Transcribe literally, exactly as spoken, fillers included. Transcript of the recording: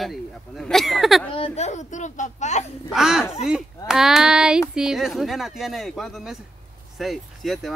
Y a poner Los dos futuros papás. Ah, sí. Ay, sí. Su nena tiene, ¿cuántos meses? Seis, siete.